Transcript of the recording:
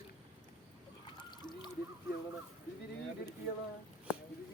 Video edit ചെയ്യണ.